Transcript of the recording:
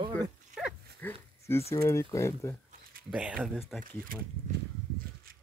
Sí, sí me di cuenta. Verde está aquí, Juan.